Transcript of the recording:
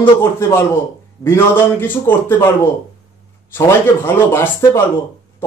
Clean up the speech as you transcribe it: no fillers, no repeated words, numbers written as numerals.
করতে পারবো, বিনোদন কিছু করতে পারবো, সবাইকে ভালোবাসতে পারবো।